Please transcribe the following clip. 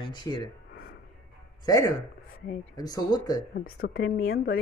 Mentira. Sério? Sério. Absoluta? Eu estou tremendo, olha.